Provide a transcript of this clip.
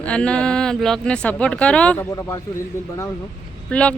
અને બ્લોગને સપોર્ટ કરો. ફોટા બોટા પાડશું, રીલ બિલ બનાવશું. બ્લોગ.